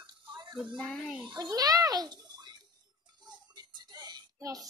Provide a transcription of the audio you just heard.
Good night. Good night. Yes.